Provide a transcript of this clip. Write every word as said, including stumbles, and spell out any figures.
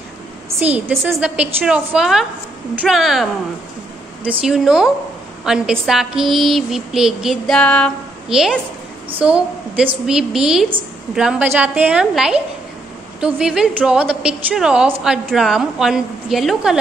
See, this is the picture of a drum. This you know, on Baisakhi we play Gidda. Yes, so this we beats, drum बजाते हैं हम, like. So we will draw the picture of a drum on yellow color.